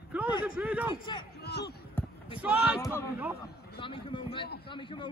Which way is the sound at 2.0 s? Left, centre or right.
Centre.